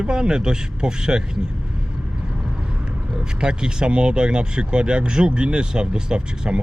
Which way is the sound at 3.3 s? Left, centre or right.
Right.